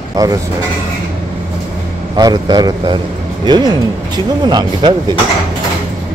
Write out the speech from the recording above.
알았어, 알았다, 알았다, 알았다. 여기는 지금은 안 기다려도 되겠다.